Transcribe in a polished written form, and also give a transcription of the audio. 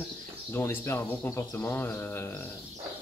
dont on espère un bon comportement.